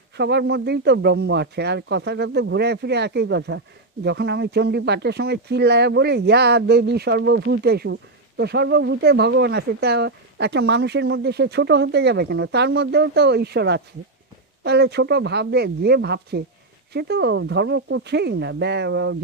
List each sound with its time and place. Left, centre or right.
0.2 s speech: right